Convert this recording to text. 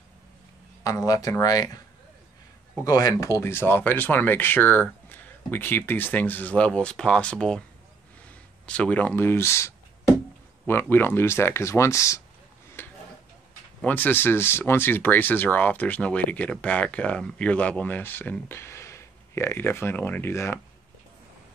On the left and right. We'll go ahead and pull these off. I just want to make sure we keep these things as level as possible so we don't lose that, because once these braces are off, there's no way to get it back, your levelness, and yeah, you definitely don't want to do that.